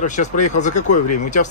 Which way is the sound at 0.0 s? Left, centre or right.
Left.